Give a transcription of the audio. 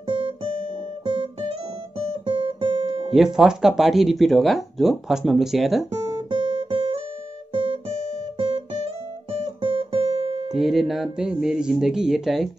ये फर्स्ट का पार्ट ही रिपीट होगा जो फर्स्ट में हम लोग सिखाया था। तेरे नाम पे मेरी जिंदगी, ये ट्रैक।